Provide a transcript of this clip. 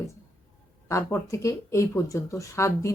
তারপর থেকে এই পর্যন্ত 7 দিন।